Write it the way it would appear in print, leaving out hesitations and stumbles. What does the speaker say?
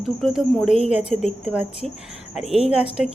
দুটো তো মরেই গেছে দেখতে পাচ্ছি। আর এই গাছটা।